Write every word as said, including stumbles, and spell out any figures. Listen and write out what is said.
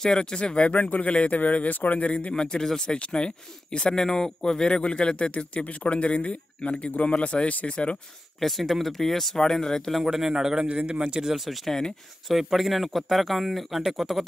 Year వచ్చేసి vibrant గుళికలు అయితే వేసుకోవడం జరిగింది, మంచి రిజల్ట్స్ ఇచ్చినాయి. ఈసారి నేను వేరే గుళికలు అయితే తెప్పించుకోవడం జరిగింది, మనకి గ్రోమర్లో సజెస్ట్ చేశారు. ప్లస్ ఇంతకుముందు ప్రీవియస్ వాడిన రైతులను కూడా నేను అడగడం జరిగింది, మంచి రిజల్ట్స్ వచ్చినాయని. సో ఇప్పటికీ నేను కొత్త రకం అంటే కొత్త కొత్త.